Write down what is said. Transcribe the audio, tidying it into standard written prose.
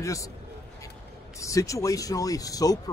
Just situationally so